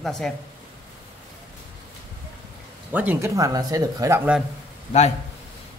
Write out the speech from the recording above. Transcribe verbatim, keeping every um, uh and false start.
Ta xem quá trình kích hoạt là sẽ được khởi động lên đây.